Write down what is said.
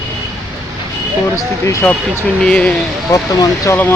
পরিস্থিতি সব কিছু নিয়ে বর্তমান চলমান।